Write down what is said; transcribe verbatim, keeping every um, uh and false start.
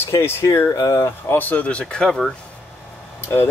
This case here, uh, also there's a cover. Uh,